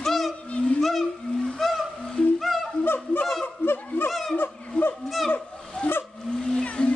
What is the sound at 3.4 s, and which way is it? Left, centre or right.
Snicker, left.